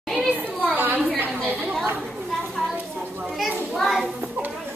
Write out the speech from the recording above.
Maybe some more will be here in a minute. Here's one.